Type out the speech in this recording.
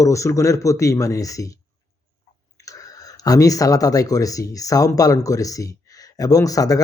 রসুলগণের প্রতি ঈমান এনেছি। আমি সালাত আদায় করেছি, সাওম পালন করেছি এবং সাদাকা।